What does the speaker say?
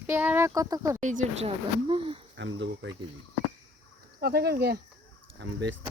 পেয়ারা কত করে? এই যে ড্রাগন না? আম দেবো কয় কেজি? কত করে? আম বেশ।